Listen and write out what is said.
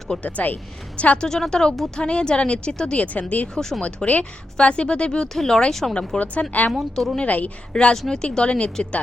করতে চাই। ছাত্র জনতার অভ্যুত্থানে যারা নেতৃত্ব দিয়েছেন, দীর্ঘ সময় ধরে ফ্যাসিবাদের বিরুদ্ধে লড়াই সংগ্রাম করেছেন, এমন তরুণেরাই রাজনৈতিক দলের নেতৃত্বে।